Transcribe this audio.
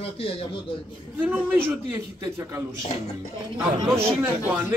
Δεν νομίζω ότι έχει τέτοια καλοσύνη. Απλώς είναι το.